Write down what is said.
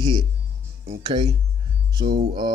Hit. Okay, so.